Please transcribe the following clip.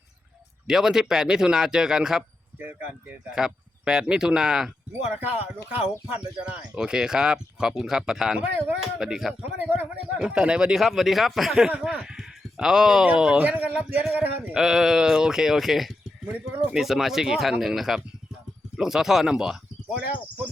เดี๋ยววันที่ 8 มิถุนาเจอกันครับ เจอกันเจอกัน ครับ 8 มิถุนา งัวราคา 6,000 เลยเจ้านาย โอเคครับ ขอบคุณครับประธาน เข้ามาเลยเข้ามาเลย สวัสดีครับ เข้ามาเลยก่อนเข้ามาเลยก่อน ท่านไหนสวัสดีครับสวัสดีครับ เข้ามาเข้ามา โอ้ เหรียญกันรับเหรียญกันนะครับนี่ เออโอเคโอเค มื้อนี้เป็น นี่สมาชิกอีกท่านหนึ่งนะครับ ลงสอท่อนำบ่ บ่แล้วคน